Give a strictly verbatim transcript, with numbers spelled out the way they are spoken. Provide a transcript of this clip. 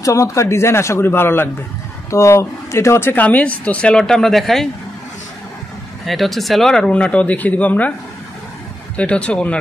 চমৎকার ডিজাইন, আশা করি ভালো লাগবে। তো এটা হচ্ছে কামিজ। তো সালোয়ারটা আমরা দেখাই। এটা হচ্ছে সালোয়ার, আর ওড়নাটাও দেখিয়ে দিব আমরা। তো এটা হচ্ছে ওড়নার।